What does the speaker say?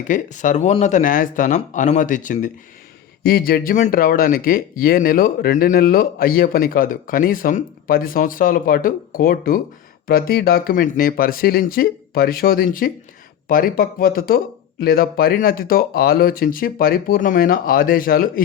సర్వోన్నత న్యాయస్థానం అనుమతి ఇచ్చింది. ఈ జడ్జిమెంట్ రావడానికి ఏ నెలో 2 నెలల్లో అయ్యే పని కాదు. కనీసం 10 సంవత్సరాల పాటు కోర్టు ప్రతి డాక్యుమెంట్ని పరిశీలించి, పరిశోధించి, పరిపక్వతతో లేదా పరిణతితో ఆలోచించి పరిపూర్ణమైన ఆదేశాలు.